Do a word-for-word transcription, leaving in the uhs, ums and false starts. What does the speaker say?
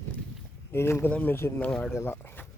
Daily இங்கே தான் மேய்ச்சிருந்தாங்க ஆடெல்லாம்.